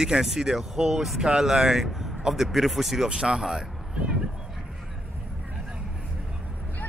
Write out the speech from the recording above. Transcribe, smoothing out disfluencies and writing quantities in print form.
You can see the whole skyline of the beautiful city of Shanghai.